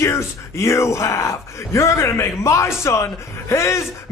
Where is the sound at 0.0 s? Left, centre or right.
Left.